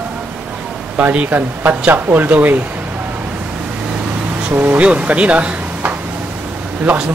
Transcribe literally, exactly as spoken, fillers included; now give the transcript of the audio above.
Balikan, padjak all the way. So yun, kanina, ang lakas ng